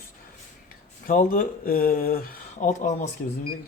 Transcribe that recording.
Kaldı alt ağ maskemizin.